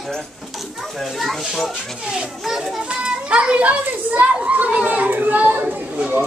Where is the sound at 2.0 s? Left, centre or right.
Centre.